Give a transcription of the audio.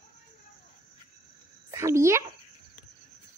Sadiya.